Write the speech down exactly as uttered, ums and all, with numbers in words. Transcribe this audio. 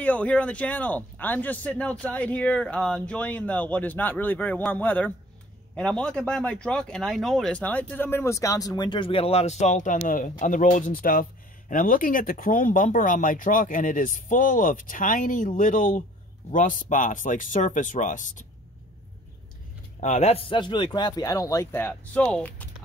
Video here on the channel. I'm just sitting outside here, uh, enjoying the what is not really very warm weather, and I'm walking by my truck and I notice, now I'm in Wisconsin winters, we got a lot of salt on the on the roads and stuff, and I'm looking at the chrome bumper on my truck and it is full of tiny little rust spots, like surface rust. Uh, that's, that's really crappy. I don't like that. So